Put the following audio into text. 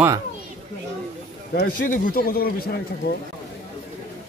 Da sini gutok gutok bisarang chako.